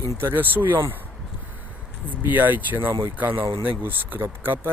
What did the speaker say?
Interesują, wbijajcie na mój kanał nygus.pl.